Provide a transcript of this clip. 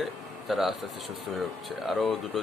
তারা আস্তে আস্তে সুস্থ হয়ে উঠছে। আরও দুটো।